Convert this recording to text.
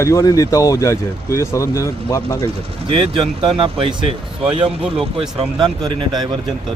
અને નેતાઓ જાય છે, તો એ શરમજનક વાત ના કહી શકે. જે જનતાના પૈસે સ્વયંભૂ લોકોએ શ્રમદાન કરીને ડાયવર્ઝન.